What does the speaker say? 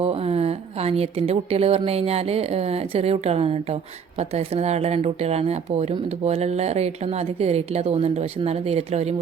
അനിയത്തിന്റെ കുട്ടികൾ പറഞ്ഞു കഴിഞ്ഞാൽ ചെറിയ കുട്ടികളാണ് കേട്ടോ. 10 വയസ്സിന് താഴെയുള്ള രണ്ട് കുട്ടികളാണ്. അപ്പോൾ ഓരും ഇതുപോലുള്ള റേറ്റിലൊന്നും ആദ്യം കയറിയിട്ടില്ല തോന്നുന്നുണ്ട്. പക്ഷെ എന്നാലും ധൈര്യത്തിൽ അവരെയും.